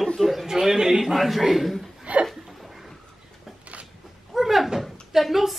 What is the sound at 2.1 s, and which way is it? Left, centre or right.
Chuckle, right.